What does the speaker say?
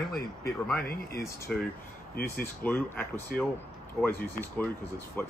Only bit remaining is to use this glue, Aquaseal. Always use this glue because it's